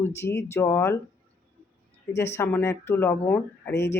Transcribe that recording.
সুজি, জল, এই যে সামান্য একটু লবণ, আর এই যে।